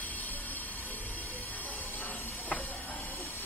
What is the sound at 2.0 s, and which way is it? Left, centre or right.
Hiss, left.